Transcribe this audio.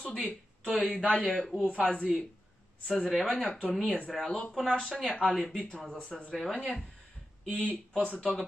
Osudi, to je i dalje u fazi sazrevanja, to nije zrelo ponašanje, ali je bitno za sazrevanje i posle toga.